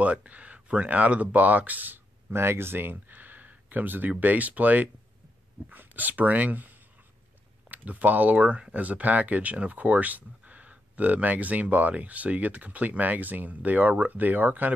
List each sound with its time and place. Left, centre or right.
0.0 s speech: right
2.3 s speech: right
7.7 s speech: right